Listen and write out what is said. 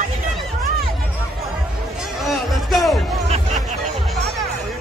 Let's go.